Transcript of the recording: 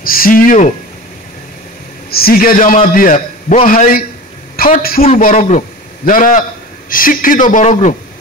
CEO CK Jamatia bo hai thoughtful borok rok, jara শিক্ষিত borok rok.